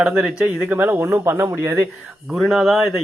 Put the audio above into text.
நடந்துருச்சு, இதுக்கு மேல ஒன்றும் பண்ண முடியாது, குருநாதா இதை.